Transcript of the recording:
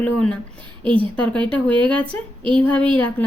না। এই যে তরকারিটা হয়ে গেছে, এইভাবেই রাখলাম।